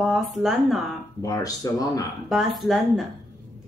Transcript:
Barcelona. Barcelona. Barcelona.